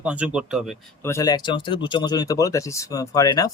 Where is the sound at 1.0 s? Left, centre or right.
Centre.